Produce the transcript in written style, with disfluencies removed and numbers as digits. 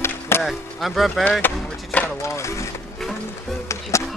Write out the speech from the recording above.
Yeah, I'm Brent Barry, and we're teaching you how to wally.